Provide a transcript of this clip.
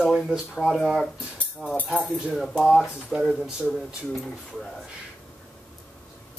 Selling this product packaged in a box is better than serving it to me fresh.